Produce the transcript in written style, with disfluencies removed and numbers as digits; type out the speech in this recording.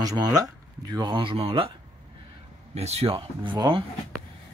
Rangement là, du rangement là, bien sûr, l'ouvrant.